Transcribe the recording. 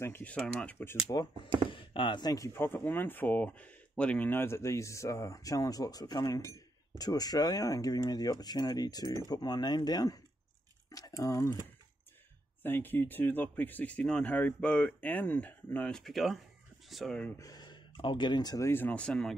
Thank you so much, Butcher's Block. Thank you, Pocket Woman, for letting me know that these challenge locks were coming to Australia and giving me the opportunity to put my name down. Thank you to Lockpicker 69, Harry Bow, and Nose Picker. So I'll get into these and I'll send my